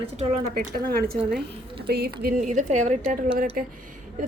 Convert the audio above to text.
കാണിച്ചിട്ടുള്ളതുകൊണ്ടാണ് പെട്ടെന്ന് കാണിച്ചു തന്നെ. അപ്പോൾ ഇത് ഫേവറേറ്റ് ആയിട്ടുള്ളവരൊക്കെ ഇത്.